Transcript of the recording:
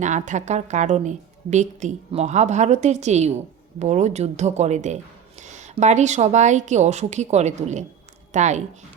না থাকার কারণে ব্যক্তি মহাভারতের চেয়েও বড় যুদ্ধ করে দেয়, বাড়ির সবাইকে অসুখী করে তোলে। তাই।